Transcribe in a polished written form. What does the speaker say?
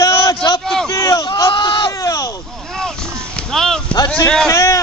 Dogs, up the field, up the field. That's it, Cam.